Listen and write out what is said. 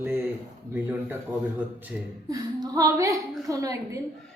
মিলনটা কবে হচ্ছে? হবে কোনো একদিন।